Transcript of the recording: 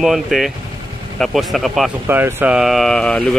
Monte, tapos nakapasok tayo sa lugar.